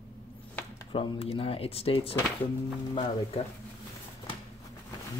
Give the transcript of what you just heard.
From the United States of America.